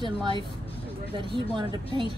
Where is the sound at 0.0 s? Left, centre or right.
Centre.